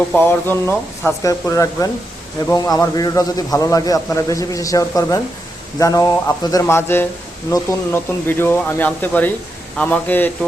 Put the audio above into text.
পাওয়ার জন্য সাবস্ক্রাইব করে রাখবেন এবং আমার ভিডিওটা যদি ভালো লাগে আপনারা বেশি বেশি শেয়ার করবেন, যেন আপনাদের মাঝে নতুন নতুন ভিডিও আমি আনতে পারি। আমাকে একটু।